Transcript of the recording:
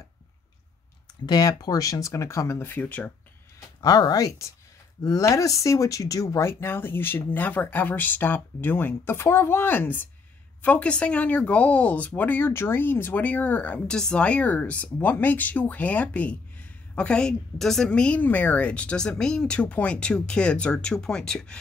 That portion's going to come in the future. All right. Let us see what you do right now that you should never, ever stop doing. The Four of Wands. Focusing on your goals. What are your dreams? What are your desires? What makes you happy? Okay. Does it mean marriage? Does it mean 2.2 kids or 2.2?